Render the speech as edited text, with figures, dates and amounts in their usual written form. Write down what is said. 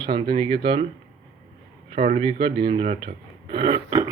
Santiniketan, স্বরলিপিকার Dinendranath Thakur.